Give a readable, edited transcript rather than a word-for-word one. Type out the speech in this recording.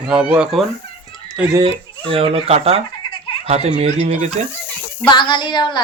ঘুমাবো এখন। এই যে এ হলো কাটা, হাতে মেহেদি মেখেছে। বাঙালিরাও।